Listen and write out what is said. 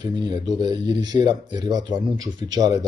Femminile, dove ieri sera è arrivato l'annuncio ufficiale.